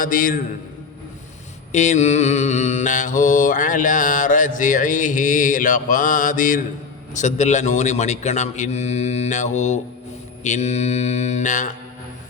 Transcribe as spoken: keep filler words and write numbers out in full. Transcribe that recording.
ഇന്നഹു അലാ റജ്ഇഹി ലഖാദിർ. സദ്ദുള്ള നൂന് മണിക്കണം. ഇന്നഹു, ഇന്ന.